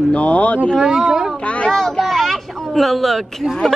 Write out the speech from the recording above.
No, No credit card? Cash, cash. No, look.